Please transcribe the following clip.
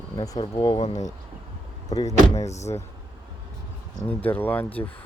Не фарбований, пригнаний з Нідерландів.